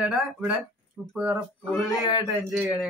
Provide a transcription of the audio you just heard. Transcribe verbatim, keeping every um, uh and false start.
ഇവിടെ ഉപ്പുതറ പൊളിയായിട്ട് എൻജോയ് ചെയ്യണേ.